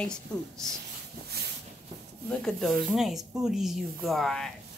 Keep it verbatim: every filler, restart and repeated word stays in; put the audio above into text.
Nice boots. Look at those nice booties you've got.